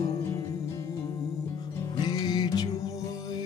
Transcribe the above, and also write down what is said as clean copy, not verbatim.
Rejoice.